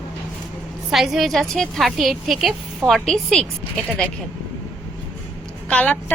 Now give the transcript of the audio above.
Size হয়ে যাচ্ছে 38 থেকে 46। এটা দেখেন কালারটা।